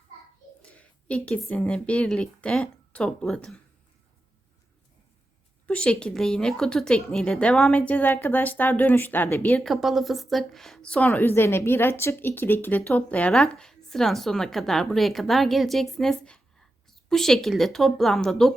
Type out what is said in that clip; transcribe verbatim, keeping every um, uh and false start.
İkisini birlikte topladım. Bu şekilde yine kutu tekniğiyle devam edeceğiz arkadaşlar. Dönüşlerde bir kapalı fıstık, sonra üzerine bir açık, ikili ikili toplayarak sıranın sonuna kadar buraya kadar geleceksiniz. Bu şekilde toplamda dokuz.